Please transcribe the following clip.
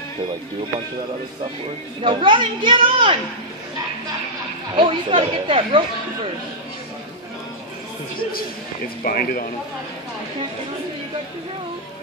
They like do a bunch of that other stuff for us. Now run and get on! Oh, you gotta get that rope first. It's binded on him. I can't get on until you got your rope.